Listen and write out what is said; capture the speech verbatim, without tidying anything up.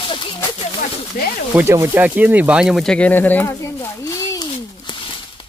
Aquí en este guachutero. Pucha, mucha, aquí en mi baño, mucha, que viene a hacer ahí. ¿Qué estás haciendo ahí?